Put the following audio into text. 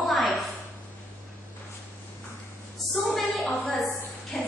Life. So many of us can